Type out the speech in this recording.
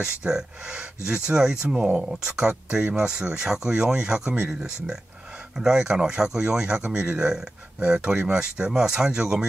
して、実はいつも使っています100、400ミリですね。ライカの100、400ミリで、撮りまして、まあ35ミ